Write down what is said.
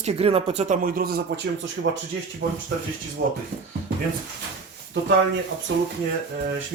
Wszystkie gry na PC, moi drodzy, zapłaciłem coś chyba 30 bądź 40 zł. Więc totalnie, absolutnie.